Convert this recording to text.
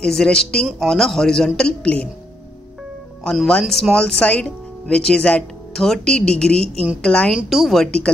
is resting on a horizontal plane. On one small side, which is at 30-degree inclined to vertical